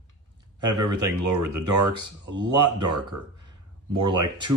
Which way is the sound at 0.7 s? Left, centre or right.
Right.